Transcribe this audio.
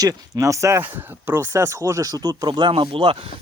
На все про все схоже, що тут проблема була.